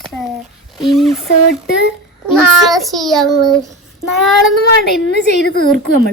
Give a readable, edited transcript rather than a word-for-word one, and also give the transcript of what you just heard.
Insert. നാളെ ചെയ്യാം. നാളൊന്നും വേണ്ട, ഇന്ന് ചെയ്ത് തീർക്കും നമ്മൾ.